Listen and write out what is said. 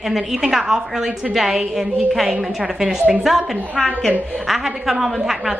And then Ethan got off early today and he came and tried to finish things up and pack, and I had to come home and pack my